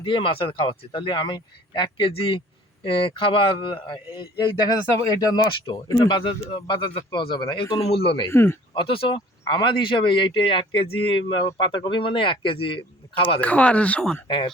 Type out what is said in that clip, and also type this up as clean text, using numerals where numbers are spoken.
দিয়ে মাছের খাওয়াচ্ছি। তাহলে আমি 1 কেজি খাবার এই দেখা যাচ্ছে এটা নষ্ট, এটা বাজারজাত করা যাবে না, এর কোনো মূল্য নেই। অথচ আমার হিসাবে এইটাই 1 কেজি পাতাকপি মানে 1 কেজি খাবার খাবারের সমান। হ্যাঁ।